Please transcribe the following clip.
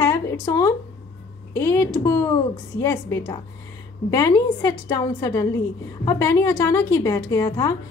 Have its own 8 books. Yes बेटा। Benny sat down suddenly. अब बैनी अचानक ही बैठ गया था।